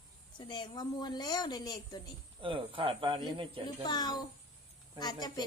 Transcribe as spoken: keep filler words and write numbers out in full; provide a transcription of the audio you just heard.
แสดงว่ามวนแล้วได้เลขตัวนี้ เออ คาดว่านี้ในใจ หรือเปล่า อาจจะเป็น